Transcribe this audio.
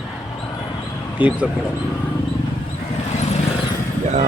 தீர்த்த குளம்.